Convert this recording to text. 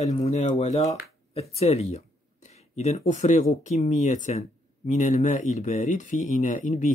المناولة التالية. إذن أفرغ كمية من الماء البارد في إناء به.